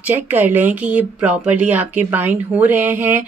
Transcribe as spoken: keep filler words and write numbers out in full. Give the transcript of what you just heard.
Check कर लें कि ये प्रॉपरली आपके बाइंड हो रहे हैं।